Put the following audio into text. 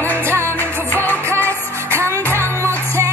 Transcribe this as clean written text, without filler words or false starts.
원한다면 provoke us. 감당 못해.